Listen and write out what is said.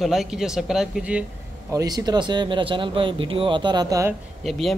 तो लाइक कीजिए, सब्सक्राइब कीजिए और इसी तरह से मेरा चैनल पर वीडियो आता रहता है। ये BM।